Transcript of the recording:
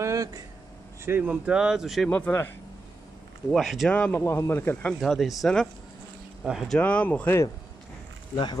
شيء ممتاز وشيء مفرح، واحجام اللهم لك الحمد هذه السنة احجام وخير. لاحظ.